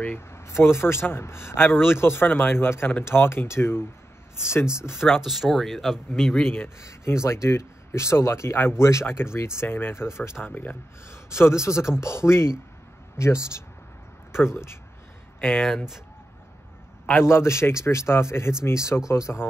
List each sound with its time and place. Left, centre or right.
0.0 s speech: left
5.2 s speech: centre
6.4 s speech: left
6.8 s speech: left
10.4 s speech: left
11.1 s speech: left
17.2 s speech: left